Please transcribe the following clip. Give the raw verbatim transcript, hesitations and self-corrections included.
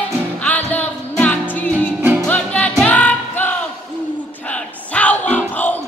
I love my tea, but that doggone food turned sour on.